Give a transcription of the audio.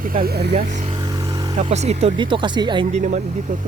Vertical areas. Tapos ito dito kasi ay hindi naman dito.